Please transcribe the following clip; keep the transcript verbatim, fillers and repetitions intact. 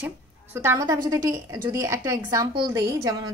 So তার মধ্যে আমি যদি এটি যদি একটা এক্সাম্পল দিই, যেমন।